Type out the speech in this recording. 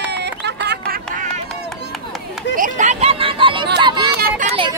Está ganando la Isabel.